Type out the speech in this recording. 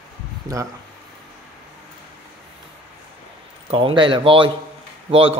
Đó. Còn đây là voi. Voi.